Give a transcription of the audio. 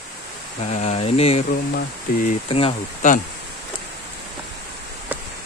Nah, ini rumah di tengah hutan.